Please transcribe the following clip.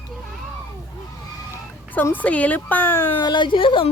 สมศรีหรือเปล่า เราชื่อสม